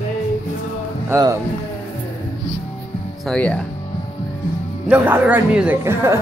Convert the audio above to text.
So yeah. No copyright music.